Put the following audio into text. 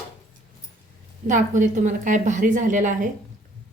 दाखवते तुम्हाला काय भारी झालेलं आहे.